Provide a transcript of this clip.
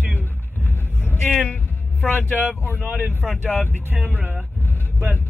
To in front of or not in front of the camera, but